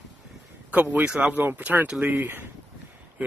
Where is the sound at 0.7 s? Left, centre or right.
Centre.